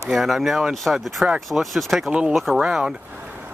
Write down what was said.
And I'm now inside the track, so let's just take a little look around.